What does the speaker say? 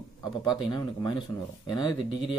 அப்போ பார்த்தீங்கன்னா எனக்கு -1 வரும். ஏன்னா இது டிகிரி.